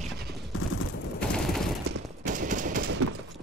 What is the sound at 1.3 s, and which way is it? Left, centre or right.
Fusillade, centre.